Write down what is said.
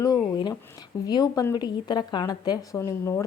ಏನು ವ್ಯೂ ಬಂದ್ಬಿಟ್ಟು ಈ ಥರ ಕಾಣುತ್ತೆ. ಸೊ ನೀವು.